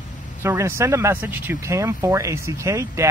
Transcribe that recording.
So we're going to send a message to KM4ACK-